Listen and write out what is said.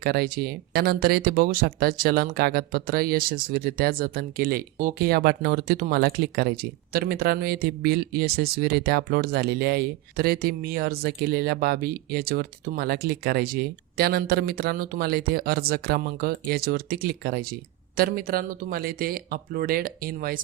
करायची आहे. त्यानंतर येथे बघू शकता, चलन कागदपत्र यशस्वीरित्या जतन केले, ओके या बटनावरती तुम्हाला क्लिक करायची. तर मित्रांनो, येथे बिल यशस्वीरित्या अपलोड झालेले आहे. तर येथे मी अर्ज केलेल्या बाबी याच्यावरती तुम्हाला क्लिक करायची आहे. त्यानंतर मित्रांनो, तुम्हाला इथे अर्ज क्रमांक याच्यावरती क्लिक करायची. तर मित्रांनो, तुम्हाला इथे अपलोडेड इनवाइस.